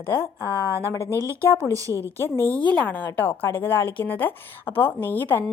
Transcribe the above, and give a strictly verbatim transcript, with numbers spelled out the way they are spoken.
നമ്മുടെ നെല്ലിക്ക പുളിശ്ശേരിക്ക് നെയ്യിലാണ് കേട്ടോ കടുക് താളിക്കുന്നത്. അപ്പോൾ നെയ്യ് തന്നെ.